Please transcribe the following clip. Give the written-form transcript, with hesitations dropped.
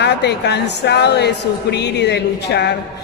Cansado de sufrir y de luchar.